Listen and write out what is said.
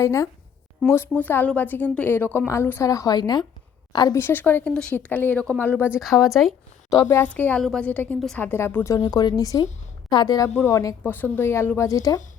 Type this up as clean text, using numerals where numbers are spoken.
না। মুসমুসে আলু ভাজি কিন্তু এরকম আলু ছাড়া হয় না। আর বিশেষ করে কিন্তু শীতকালে এরকম আলু ভাজি খাওয়া যায়। তবে আজকে এই আলু ভাজিটা কিন্তু সাদের আব্বুর জন্য করে নিছি। সাদের আব্বুর অনেক পছন্দ এই আলু ভাজিটা।